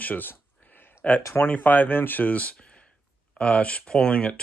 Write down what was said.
At 25 inches, she's pulling at